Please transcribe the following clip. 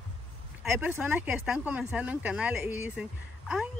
Hay personas que están comenzando en canales y dicen, ay,